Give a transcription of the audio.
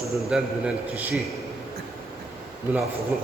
Sözünden dönen kişi münafıklık.